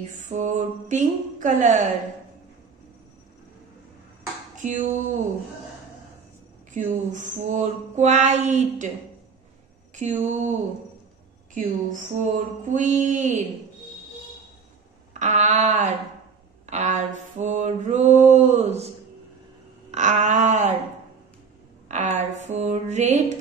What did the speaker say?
For pink color. Q, Q for quiet. Q, Q for queen. R, R for rose. R, R for red.